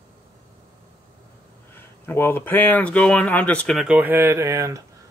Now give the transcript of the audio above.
And while the pan's going, I'm just going to go ahead and